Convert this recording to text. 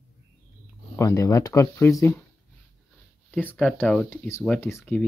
On the vertical prism, this cutout is what is giving.